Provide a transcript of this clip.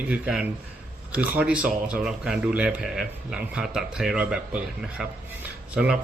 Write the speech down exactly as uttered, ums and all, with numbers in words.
คือการ คือข้อที่ สองสำหรับการดูแลแผลหลังผ่าตัดไทรอยด์แบบเปิดนะครับ สำหรับ